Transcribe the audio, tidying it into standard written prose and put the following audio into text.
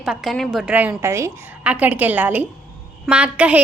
పక్కనే బొడ్రాయి ఉంటుంది, అక్కడికి వెళ్ళాలి. మా అక్క.